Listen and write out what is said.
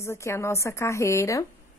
Aqui a nossa carreira.